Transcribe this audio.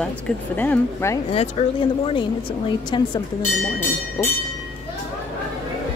That's good for them, right? And that's early in the morning. It's only 10 something in the morning. Oh.